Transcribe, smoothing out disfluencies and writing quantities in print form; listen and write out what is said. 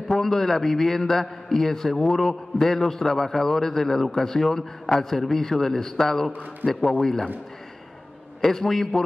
Fondo de la Vivienda y el Seguro de los Trabajadores de la Educación al servicio del Estado de Coahuila. Es muy importante.